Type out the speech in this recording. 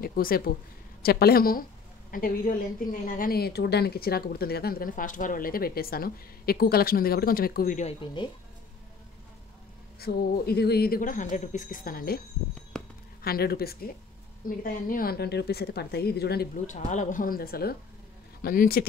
ఎక్కువసేపు చెప్పలేము, అంటే వీడియో లెంతింగ్ అయినా కానీ చూడడానికి చిరాకు పుడుతుంది కదా, అందుకని ఫాస్ట్ ఫార్వర్డ్ అయితే పెట్టేస్తాను. ఎక్కువ కలెక్షన్ ఉంది కాబట్టి కొంచెం ఎక్కువ వీడియో అయిపోయింది. సో ఇది కూడా 100 రూపీస్కి ఇస్తానండి, 100 రూపీస్కి. మిగతా అన్నీ 120 రూపీస్ అయితే పడతాయి. ఇది చూడండి, బ్లూ చాలా బాగుంది అసలు, మంచి.